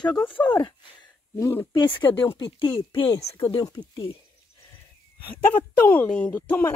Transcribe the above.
Jogou fora. Menino, pensa que eu dei um piti, pensa que eu dei um piti. Tava tão lindo, tão maravilhoso.